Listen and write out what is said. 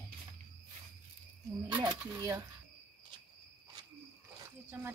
Vumilia tu hiyo. Hiyo chama.